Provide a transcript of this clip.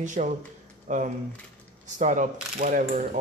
Initial startup, whatever.